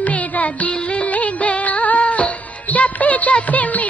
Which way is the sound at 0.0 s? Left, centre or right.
Left.